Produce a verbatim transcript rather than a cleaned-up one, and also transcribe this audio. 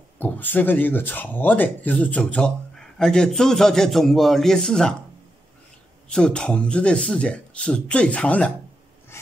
古时候的一个朝代，就是周朝，而且周朝在中国历史上所统治的时间是最长的。